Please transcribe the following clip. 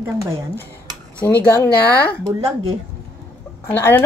Sinigang ba yan? Sinigang na? Bulag eh. Ano?